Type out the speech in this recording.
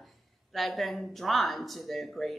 But I've been drawn to the great